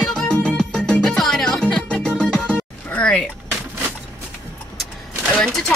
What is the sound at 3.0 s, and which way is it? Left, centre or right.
Door, centre.